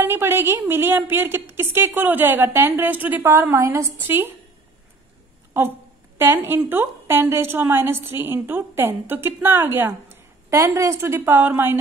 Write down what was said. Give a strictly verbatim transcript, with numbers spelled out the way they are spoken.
करनी पड़ेगी। Milli ampere कि, किसके इक्वल हो जाएगा? Ten raise to the power minus three और ten into ten raise to minus three into ten, तो कितना आ गया? Ten raise to the power minus.